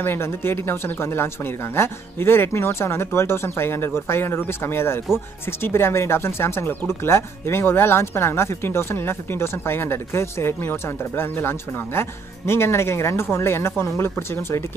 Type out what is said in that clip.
Variant வந்து 13,000க்கு வந்து launch பண்ணியிருக்காங்க. இதே Redmi Note 7 வந்து 12,500, ஒரு 500 ருபீஸ் கம்மியாக தான் இருக்கும். 6 GB RAM variant option சாம்சங்கில் கொடுக்கல. இவங்க ஒரு வேளை லான்ச் பண்ணாங்கன்னா 15,000 இல்லைனா 15,500க்கு Redmi Note 7 தரப்பில் வந்து லான்ச் பண்ணுவாங்க. நீங்கள் என்ன நினைக்கிறீங்க? ரெண்டு ஃபோனில் என்ன ஃபோன் உங்களுக்கு பிடிச்சிருக்குன்னு சொல்லிட்டு.